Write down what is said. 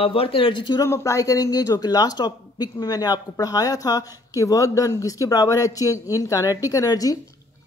Work energy theorem apply करेंगे, जो कि लास्ट टॉपिक में मैंने आपको पढ़ाया था कि वर्क डन किसके बराबर है, change in kinetic energy.